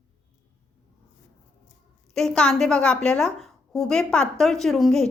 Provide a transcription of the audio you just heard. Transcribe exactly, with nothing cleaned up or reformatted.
ते कांदे बघा आपल्याला उभे पातळ चिरून घ्यायचे.